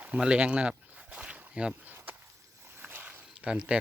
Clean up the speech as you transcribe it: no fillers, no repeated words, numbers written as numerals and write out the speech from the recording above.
แมลงนะครับ นี่ครับ การแตก